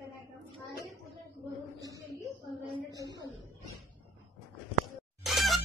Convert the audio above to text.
आहे, पूर्ण भरून केली, 15 मिनिट.